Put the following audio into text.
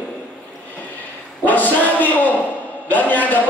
Wasabi'u, dan yang ada.